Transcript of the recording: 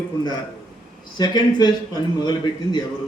కాకుండా second phase పని మొదలుపెట్టింది ఎవరు?